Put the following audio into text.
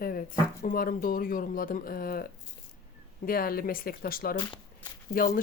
Evet, umarım doğru yorumladım değerli meslektaşlarım. Yanlış.